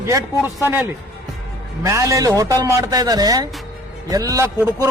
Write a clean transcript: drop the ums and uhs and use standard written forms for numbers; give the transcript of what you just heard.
Gate ಕೂಡಿಸ್ತಾನೆ ಅಲ್ಲಿ ಮ್ಯಾಲೆ ಇಲ್ಲಿ ಹೋಟೆಲ್ ಮಾಡ್ತಾ ಇದ್ದಾನೆ. ಎಲ್ಲ ಕುಡುಕರು.